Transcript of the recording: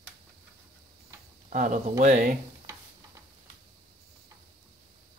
out of the way.